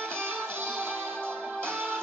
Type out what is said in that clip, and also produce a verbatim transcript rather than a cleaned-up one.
(no speech)